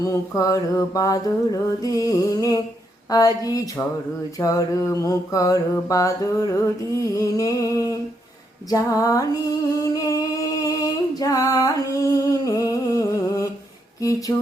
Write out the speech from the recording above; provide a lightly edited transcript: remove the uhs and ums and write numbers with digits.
মুখর বাদল দিনে, আজি ঝড় ঝড় মুখর বাদল দিনে, জানি নে জানি নে কিছু।